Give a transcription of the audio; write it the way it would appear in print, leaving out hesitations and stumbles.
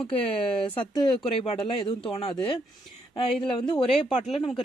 நமக்கு சத்து குறைபாடெல்லாம் எதுவும் தோணாது. இதில் வந்து ஒரே பாட்டில் நமக்கு.